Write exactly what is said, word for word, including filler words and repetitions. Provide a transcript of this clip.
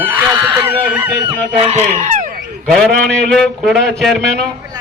ముఖ్య అతిథులుగా విచ్చేసినటువంటి గౌరవనీయులు కూడా చైర్మన్.